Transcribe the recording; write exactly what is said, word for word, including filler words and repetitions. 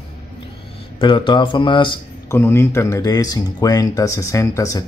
Pero de todas formas, con un internet de cincuenta, sesenta, setenta.